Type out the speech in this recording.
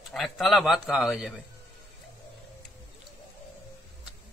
এক থালা ভাত খাওয়া হয়ে যাবে।